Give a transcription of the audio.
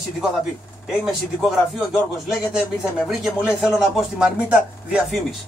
Μεσιτικό θα πει: Είμαι μεσιτικό γραφείο, Γιώργος λέγεται, ήρθε με βρήκε, μου λέει: θέλω να μπω στη μαρμίτα διαφήμιση.